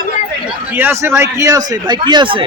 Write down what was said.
কি আছে ভাই, কি আছে ভাই, কি আছে?